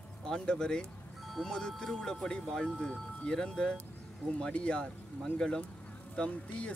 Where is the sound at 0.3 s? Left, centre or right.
Centre.